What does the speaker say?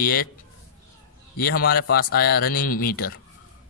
8। ये हमारे पास आया रनिंग मीटर।